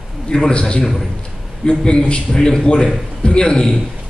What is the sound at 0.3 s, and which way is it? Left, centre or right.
A man's voice, left.